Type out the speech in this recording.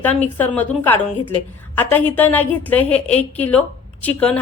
मिक्सरमधून काढून घेतले. आता इथं ना घेतले हे 1 किलो चिकन.